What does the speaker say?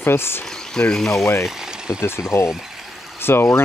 There's no way that this would hold. So we're